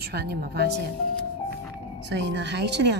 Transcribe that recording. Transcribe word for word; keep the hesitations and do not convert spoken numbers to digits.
穿，你有没有发现？所以呢，还是两。